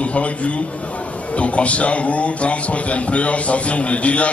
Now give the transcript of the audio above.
To urge you to consider Road Transport Employers Association of Nigeria.